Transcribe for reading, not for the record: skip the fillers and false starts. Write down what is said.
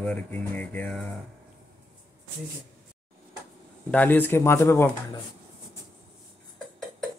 Working है क्या? ठीक है, डालिए इसके माथे पे बॉम्ब।